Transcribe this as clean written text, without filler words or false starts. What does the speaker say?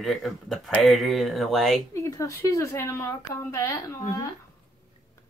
The Predator in a way. You can tell she's a fan of Mortal Kombat and all that.